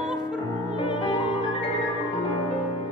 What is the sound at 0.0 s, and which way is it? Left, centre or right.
Opera, centre.